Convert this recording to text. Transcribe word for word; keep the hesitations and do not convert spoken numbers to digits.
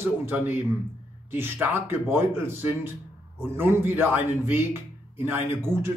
Unternehmen, die stark gebeutelt sind und nun wieder einen Weg in eine gute